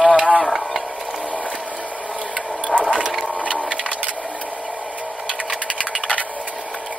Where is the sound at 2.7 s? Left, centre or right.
Right.